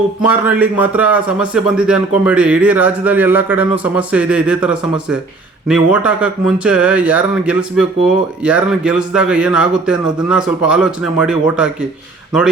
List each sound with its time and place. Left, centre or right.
0.3 s speech: centre